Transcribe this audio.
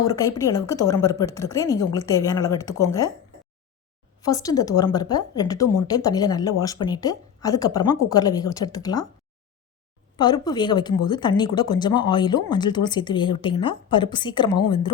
ஒரு கைப்பிடி அளவுக்கு துவரம்பருப்பு எடுத்துருக்கிறேன். நீங்கள் உங்களுக்கு தேவையான அளவு எடுத்துக்கோங்க. ஃபஸ்ட்டு இந்த துவரம்பருப்பை 2 to 3 time தண்ணியில் நல்லா வாஷ் பண்ணிவிட்டு அதுக்கப்புறமா குக்கரில் வேக வச்சு எடுத்துக்கலாம். பருப்பு வேக வைக்கும்போது தண்ணி கூட கொஞ்சமாக ஆயிலும் மஞ்சள் தூளும் சேர்த்து வேக விட்டிங்கன்னா பருப்பு சீக்கிரமாகவும் வெந்துடும்.